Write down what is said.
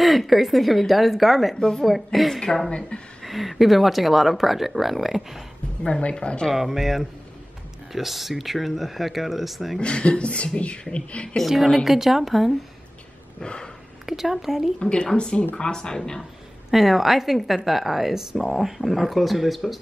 Grayson's gonna be done his garment before. His garment. We've been watching a lot of Project Runway. Runway Project. Oh man. Just suturing the heck out of this thing. Suturing. You're doing a good job, hun. Good job, Daddy. I'm good. I'm seeing cross-eyed now. I know. I think that that eye is small. How close are they supposed